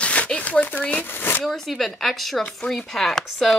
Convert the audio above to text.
843, you'll receive an extra free pack. So